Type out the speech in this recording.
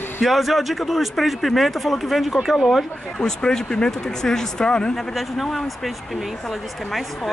E ela deu a dica do spray de pimenta, falou que vende em qualquer loja. O spray de pimenta tem que se registrar, né? Na verdade não é um spray de pimenta, ela diz que é mais forte.